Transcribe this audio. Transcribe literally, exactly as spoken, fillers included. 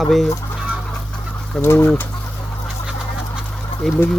খাবে এবং এই মুরগি।